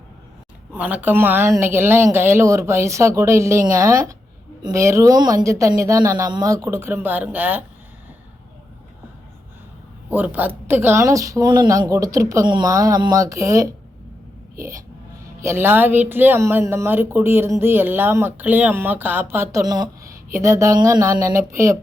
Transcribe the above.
வணக்கம்மா. இன்றைக்கெல்லாம் என் கையில் ஒரு பைசா கூட இல்லைங்க. வெறும் மஞ்சள் தண்ணி தான் நான் அம்மாவுக்கு கொடுக்குறேன் பாருங்கள். ஒரு 10 கான ஸ்பூனு நான் கொடுத்துருப்பேங்கம்மா அம்மாவுக்கு. எல்லா வீட்லேயும் அம்மா இந்த மாதிரி குடியிருந்து எல்லா மக்களையும் அம்மா காப்பாற்றணும். இதை தாங்க நான் நினைப்பேன்.